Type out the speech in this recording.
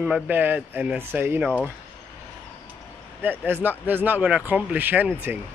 In my bed and I say, you know, that's not going to accomplish anything.